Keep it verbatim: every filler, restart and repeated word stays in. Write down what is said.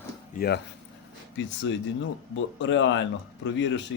Я підсоєдиню, бо реально провіривши.